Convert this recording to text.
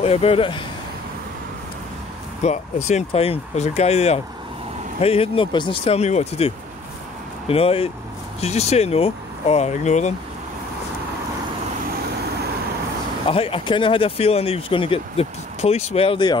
About it. But at the same time, there's a guy there. He had no business telling me what to do. You know, you just say no or ignore them. I kind of had a feeling he was going to get... The police were there.